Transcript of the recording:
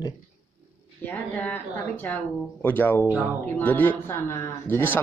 Ya ada, tapi jauh. Oh, jauh. Di Jadi sana. Jadi.